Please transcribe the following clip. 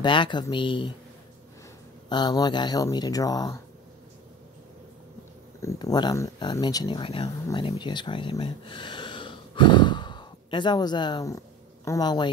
Back of me, Lord God helped me to draw what I'm mentioning right now. My name is Jesus Christ, amen. As I was on my way